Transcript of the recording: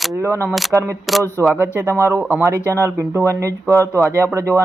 Hello, નમસ્કાર મિત્રો, સ્વાગત છે તમારું અમારી channel Pintu one news પર. તો આજે આપણે જોવાના.